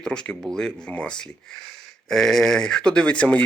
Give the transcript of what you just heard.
Трошки були в маслі. Хто дивиться мої